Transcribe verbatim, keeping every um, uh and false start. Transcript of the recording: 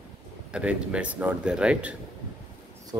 Arrangements not there, right? So.